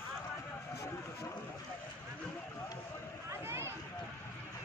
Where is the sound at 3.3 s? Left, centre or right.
Right.